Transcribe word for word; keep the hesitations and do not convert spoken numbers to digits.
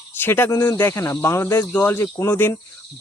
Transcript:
সেটা কিন্তু দেখে না। বাংলাদেশ দল যে কোনো দিন।